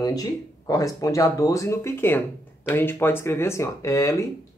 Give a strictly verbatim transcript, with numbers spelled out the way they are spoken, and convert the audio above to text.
Grande corresponde a doze no pequeno. Então, a gente pode escrever assim, ó, L.